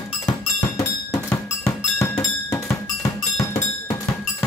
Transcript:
(no speech)